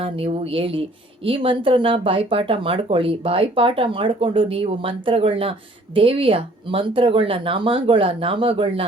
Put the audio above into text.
ನೀವು ಹೇಳಿ. ಈ ಮಂತ್ರನ ಬಾಯ್ಪಾಠ ಮಾಡ್ಕೊಳ್ಳಿ. ಬಾಯ್ಪಾಠ ಮಾಡಿಕೊಂಡು ನೀವು ಮಂತ್ರಗಳನ್ನ, ದೇವಿಯ ಮಂತ್ರಗಳನ್ನ, ನಾಮಗಳನ್ನ.